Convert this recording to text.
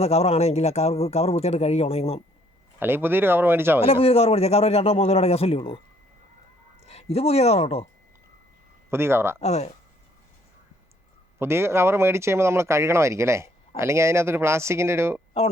കവറാണെങ്കിൽ ആ കവർ വൃത്തിയായിട്ട് കഴുകി ഉണങ്ങണം. അല്ലെങ്കിൽ പുതിയൊരു കവർ മേടിച്ചാൽ മതി. അല്ല, പുതിയ കവർ മേടിച്ചാൽ കവർ രണ്ടോ മൂന്നോ രൂപയുടെ കേസല്ലേ ഉള്ളൂ. ഇത് പുതിയ കവർ കേട്ടോ. പുതിയ കവറാണ്. അതെ. പുതിയ കവർ മേടിച്ച് കഴിയുമ്പോൾ നമ്മൾ കഴുകണമായിരിക്കും അല്ലേ? അല്ലെങ്കിൽ അതിനകത്തൊരു പ്ലാസ്റ്റിക്കിന്റെ ഒരു.